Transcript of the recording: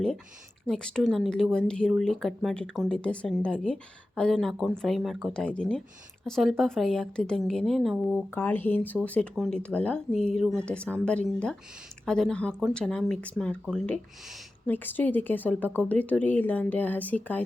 Next ನಾನಿಲ್ಲಿ ಒಂದು ಈರುಳ್ಳಿ ಕಟ್ ಮಾಡಿಟ್ಕೊಂಡಿದ್ದೆ ಸಣ್ಣದಾಗಿ, ಅದನ್ನು ಹಾಕ್ಕೊಂಡು ಫ್ರೈ ಮಾಡ್ಕೋತಾ ಇದ್ದೀನಿ. ಸ್ವಲ್ಪ ಫ್ರೈ ಆಗ್ತಿದ್ದಂಗೆ ನಾವು ಕಾಳು ಏನು ಸೋಸಿಟ್ಕೊಂಡಿದ್ವಲ್ಲ ನೀರು ಮತ್ತು ಸಾಂಬಾರಿಂದ, ಅದನ್ನು ಹಾಕ್ಕೊಂಡು ಚೆನ್ನಾಗಿ ಮಿಕ್ಸ್ ಮಾಡ್ಕೊಂಡು ನೆಕ್ಸ್ಟು ಇದಕ್ಕೆ ಸ್ವಲ್ಪ ಕೊಬ್ಬರಿ ತುರಿ ಇಲ್ಲಾಂದರೆ ಹಸಿ ಕಾಯಿ.